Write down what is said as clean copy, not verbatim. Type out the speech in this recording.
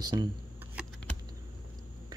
Sådan.